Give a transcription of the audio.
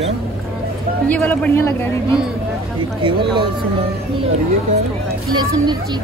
ये वाला बढ़िया लग रहा है दीदी। ये केवल लहसुन है और ये क्या है? लहसुन मिर्ची।